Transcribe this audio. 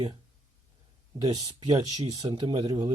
Десь 5-6 см.